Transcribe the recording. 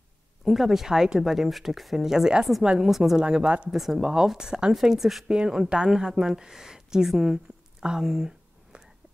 Unglaublich heikel bei dem Stück, finde ich. Also erstens mal muss man so lange warten, bis man überhaupt anfängt zu spielen, und dann hat man diesen